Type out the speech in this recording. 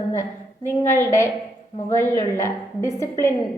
നിങ്ങളുടെ മുകളിലുള്ള ഡിസിപ്ലിൻ.